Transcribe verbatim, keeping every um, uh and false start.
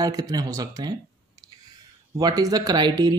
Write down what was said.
कितने हो सकते हैं। What is the criteria.